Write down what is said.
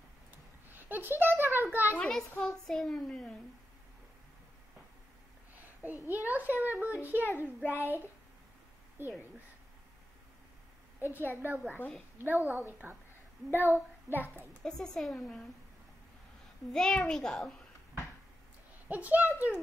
And she doesn't have glasses. One is called Sailor Moon. You know Sailor Moon, she has red earrings. And she has no glasses, no lollipop, no nothing. This is Sailor Moon. There we go. And she has a